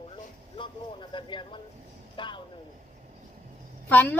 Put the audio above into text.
รถงูนะทะเบียนมัน 91 ฝัน